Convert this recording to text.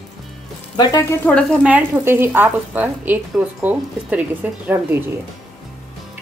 Butter के थोड़ा सा मेल्ट होते ही आप उस पर एक टोस्ट को इस तरीके से रख दीजिए।